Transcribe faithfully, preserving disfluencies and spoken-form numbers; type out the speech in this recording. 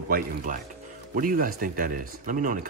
White and black. What do you guys think that is? Let me know in the